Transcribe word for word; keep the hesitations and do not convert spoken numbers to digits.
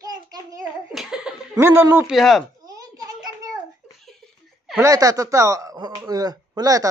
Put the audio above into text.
Min na nu pi ham. Hulai ta ta ta hulai ta.